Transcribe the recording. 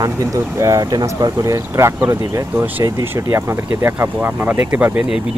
ধান কিন্তু ট্রান্সফার করে ট্রাক্টরে দিবে। তো সেই দৃশ্যটি আপনাদেরকে দেখাবো, আপনারা দেখতে পারবেন এই ভিডিও।